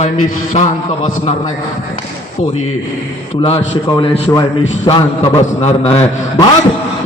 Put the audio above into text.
मी शांत बसणार नाही. पोरी, तुला शिकवल्याशिवाय मी शांत बसणार नाही. मग.